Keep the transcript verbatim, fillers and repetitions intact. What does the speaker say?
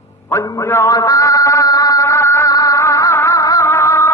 حي على.